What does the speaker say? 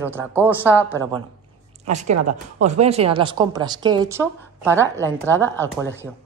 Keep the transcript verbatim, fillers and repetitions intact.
Otra cosa, pero bueno. Así que nada, os voy a enseñar las compras que he hecho para la entrada al colegio.